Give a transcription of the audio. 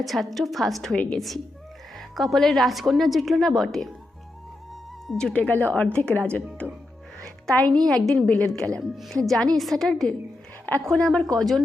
ছাত্র ফার্স্ট হয়ে গেছি। কপালের রাজকন্যা জুটল না বটে, জুটে গেল অর্ধেক রাজত্ব। তাই নিয়ে একদিন বিলেত গেলাম। জানিস স্যাটারডে, এখন আমার কজন।